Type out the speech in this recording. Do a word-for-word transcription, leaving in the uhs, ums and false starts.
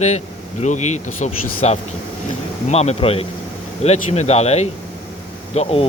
Drugi to są przyssawki. Mamy projekt. Lecimy dalej do.